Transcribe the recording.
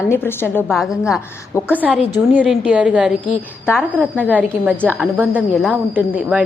అన్ని ప్రశ్నల్లో భాగంగా ఒక్కసారి జూనియర్ ఎన్టీఆర్ గారికి తారకరత్న గారికి మధ్య అనుబంధం ఎలా ఉంటుంది,